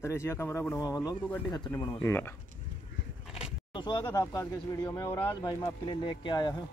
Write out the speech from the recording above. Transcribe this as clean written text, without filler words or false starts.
AC का कमरा बनवा लोग तो गाड़ी खातर नहीं बनवा ना। तो स्वागत है आपका आज के इस वीडियो में। और आज भाई मैं आपके लिए लेके आया हूँ।